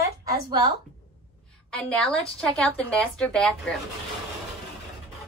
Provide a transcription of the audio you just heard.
As well. And now let's check out the master bathroom.